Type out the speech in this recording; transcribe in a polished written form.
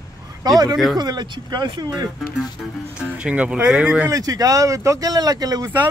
No, era un hijo de la chingada, güey. Chinga, ¿por qué, güey? Era un hijo de la chingada, güey. Tóquele la que le gustaba.